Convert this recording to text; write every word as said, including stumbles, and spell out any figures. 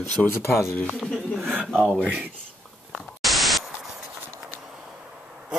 So it's a positive. Always.